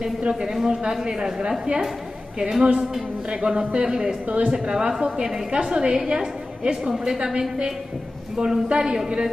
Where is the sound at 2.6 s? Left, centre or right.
Right.